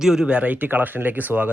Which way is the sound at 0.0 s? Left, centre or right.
Centre.